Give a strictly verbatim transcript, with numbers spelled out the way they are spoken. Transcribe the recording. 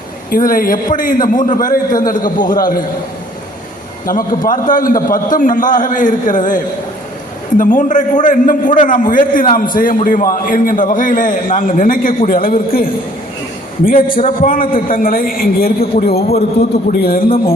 இதில் எப்படி இந்த மூன்று பேரை தேர்ந்தெடுக்கப் போகிறார்கள்? நமக்கு பார்த்தால் இந்த பத்தும் நன்றாகவே இருக்கிறது, இந்த மூன்றை கூட இன்னும் கூட நாம் உயர்த்தி நாம் செய்ய முடியுமா என்கின்ற வகையிலே நாங்கள் நினைக்கக்கூடிய அளவிற்கு மிகச் சிறப்பான திட்டங்களை இங்கே இருக்கக்கூடிய ஒவ்வொரு தூத்துக்குடியிலிருந்தும்.